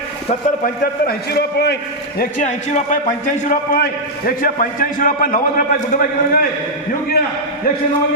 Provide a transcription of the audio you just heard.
70, 75, 80 रुपये, 180 रुपये, 85 रुपये, 185 रुपये, 90 रुपये. कुठे पाहिजे काय? येऊ घ्या 190.